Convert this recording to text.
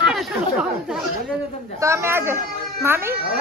તો અમે આજે મામી.